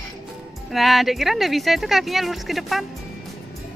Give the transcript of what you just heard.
Nah, Dek Kira udah bisa itu kakinya lurus ke depan.